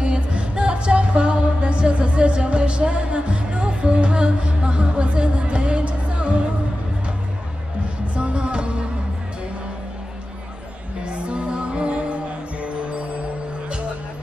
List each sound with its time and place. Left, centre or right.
0.0 s music: right
8.1 s music: right
11.1 s music: right